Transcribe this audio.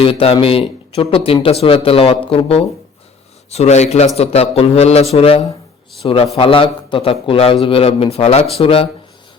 ভিডিওতে আমি ছোট্ট তিনটা সূরা তেলাওয়াত করব। সূরা ইখলাস তথা কুল হুয়াল্লাহ সূরা, সূরা ফালাক তথা কুল আউযু বিরাব্বিল ফালাক সূরা,